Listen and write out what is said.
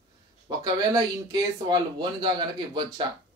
ఒకవేళ in case వాళ్ళు ఓన్గా కనుక ఇవ్వచ్చా?